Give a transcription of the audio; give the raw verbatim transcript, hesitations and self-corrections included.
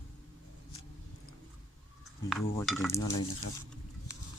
ไม่รู้ว่าจะได้เนื้ออะไรนะครับ